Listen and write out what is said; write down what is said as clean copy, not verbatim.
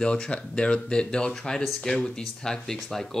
They'll try to scare with these tactics like,